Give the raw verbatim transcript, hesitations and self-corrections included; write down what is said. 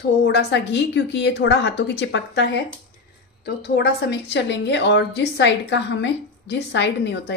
थोड़ा सा घी, क्योंकि ये थोड़ा हाथों की चिपकता है, तो थोड़ा सा मिक्सचर लेंगे और जिस साइड का हमें, जिस साइड नहीं होता।